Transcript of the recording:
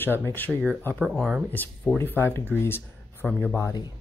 Make sure your upper arm is 45 degrees from your body.